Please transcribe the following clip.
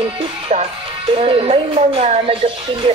Pista, iti may mga nagapilit.